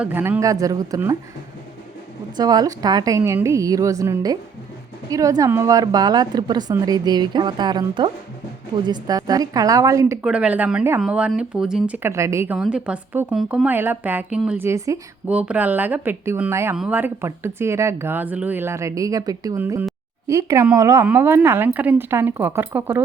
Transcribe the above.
ఘనంగా జరుగుతున్న ఉత్సవాలు స్టార్ట్ అయినాయండి ఈ రోజు నుండే. ఈరోజు అమ్మవారు బాలా త్రిపుర సుందరీదేవికి అవతారంతో పూజిస్తారు. మరి కళా వాళ్ళ ఇంటికి కూడా వెళదామండి. అమ్మవారిని పూజించి ఇక్కడ రెడీగా ఉంది. పసుపు కుంకుమ ఇలా ప్యాకింగులు చేసి గోపురాల్లాగా పెట్టి ఉన్నాయి. అమ్మవారికి పట్టు చీర, గాజులు ఇలా రెడీగా పెట్టి ఉంది. ఈ క్రమంలో అమ్మవారిని అలంకరించడానికి ఒకరికొకరు.